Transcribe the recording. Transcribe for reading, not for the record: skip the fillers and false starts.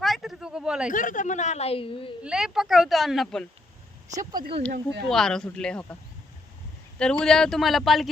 काहीतरी तुका बोलायचं. खरं तर म्हणा आलाय. लय पकवतो अण्णा पण. शपथ घेऊन सांगतोय. खूप वारं सुटलंय हो का. तर उद्या तुम्हाला पालखी.